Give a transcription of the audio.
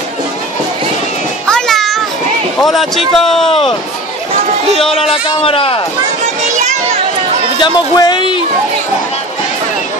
Hola. Hola, chicos. Di hola a la cámara. ¿Cómo te llamas? Me llamo Güey.